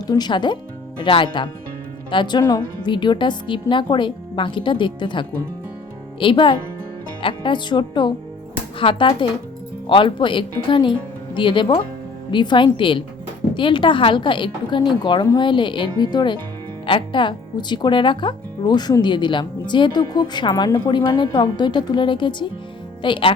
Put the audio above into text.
নতুন স্বাদের রায়তা। তার জন্য ভিডিওটা স্কিপ না করে বাকিটা দেখতে থাকুন। এইবার একটা ছোট্ট হাতাতে অল্প একটুখানি দিয়ে দেব রিফাইন তেল। তেলটা হালকা একটুখানি গরম হয়ে এলে এর ভিতরে একটা কুচি করে রাখা রসুন দিয়ে দিলাম। যেহেতু খুব সামান্য পরিমাণে টক দইটা তুলে রেখেছি, তাই।